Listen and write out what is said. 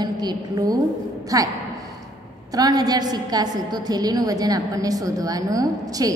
કેટલું થાય? 3000 સિક્કા છે, તો થેલીનું વજન આપણને શોધવાનું છે.